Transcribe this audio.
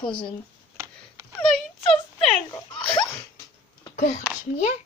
Kuzyn. No i co z tego? Kochasz mnie?